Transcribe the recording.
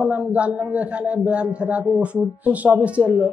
আমি জানলাম যে এখানে ব্যায়াম থেরাপি, ওষুধ সবই চললো।